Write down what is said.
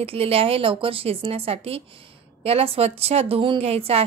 घेतलेले आहे लवकर शिजण्यासाठी. याला स्वच्छ धुवून घ्यायचं आहे.